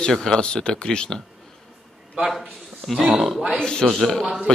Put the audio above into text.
Всех рас — это Кришна. Но все же,